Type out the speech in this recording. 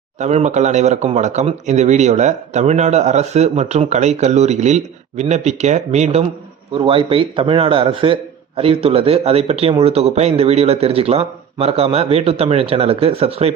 தமிழ் மக்கள் அனைவருக்கும் வணக்கம். இந்த வீடியோவில் தமிழ்நாடு அரசு மற்றும் கலை கல்லூரிகளில் விண்ணப்பிக்க மீண்டும் ஒரு வாய்ப்பை தமிழ்நாடு அரசு அறிவித்துள்ளது. அதை பற்றிய முழு தொகுப்பை இந்த வீடியோவில் தெரிஞ்சுக்கலாம். மறக்காமல் வேட்டு தமிழ் சேனலுக்கு சப்ஸ்கிரைப்.